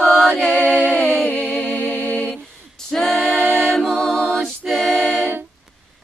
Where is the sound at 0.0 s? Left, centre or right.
Centre.